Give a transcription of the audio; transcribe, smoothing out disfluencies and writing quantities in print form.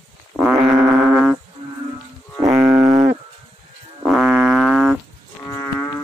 (no speech)